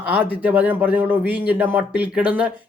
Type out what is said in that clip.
ആദ്യത്തെ വചനം പറഞ്ഞുകൊണ്ട് വീഞ്ഞിന്റെ മട്ടിൽ കിടന്ന്.